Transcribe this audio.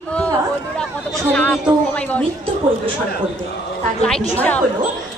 সমবেত নৃত্য পরিবেশন করবে। তাদের বিষয় হলো।